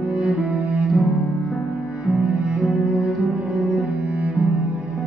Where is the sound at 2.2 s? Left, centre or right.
Right.